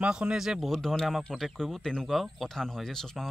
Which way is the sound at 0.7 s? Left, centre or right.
Centre.